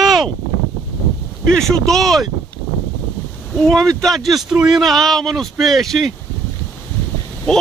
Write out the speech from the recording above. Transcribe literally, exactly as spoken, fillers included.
Bicho doido! O homem tá destruindo a alma nos peixes, hein?